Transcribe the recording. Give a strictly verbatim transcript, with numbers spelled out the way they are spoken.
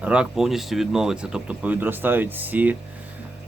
Рак повністю відновиться, тобто повідростають всі.